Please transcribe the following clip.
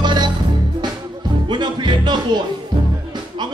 We not play no boy.